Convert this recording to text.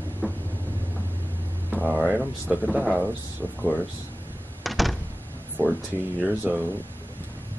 Alright, I'm stuck at the house, of course. 14 years old.